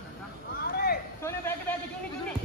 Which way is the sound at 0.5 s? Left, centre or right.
Left.